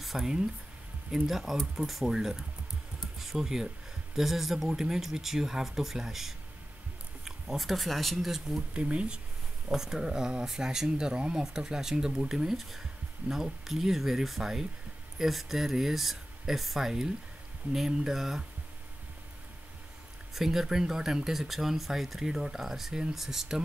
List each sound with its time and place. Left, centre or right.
0.0 s a sound: centre
1.1 s speech: centre
8.5 s speech: right
9.7 s speech: centre
20.3 s speech: centre